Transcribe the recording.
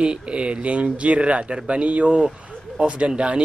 Leenjiirra darbanii yoo of danda'anii.